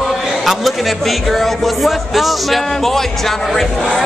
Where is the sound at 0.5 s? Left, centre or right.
Centre.